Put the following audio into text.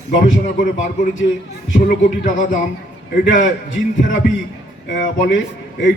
গবেষণা করে বার করেছে, 16 কোটি টাকা দাম। এটা জিন থেরাপি বলে। এই।